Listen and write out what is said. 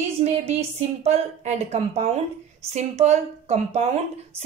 These may be simple and compound, simple, compound.